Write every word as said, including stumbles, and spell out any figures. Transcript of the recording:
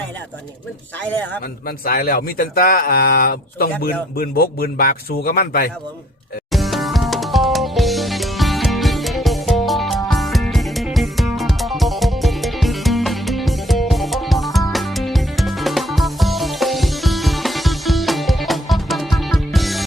แล้วตอนนี้มันสายแล้วครับ มันมันสายแล้วมีตั้งแต่อ่าต้องบืนบืนบกบืนบากสู้กับมันไป ครับผม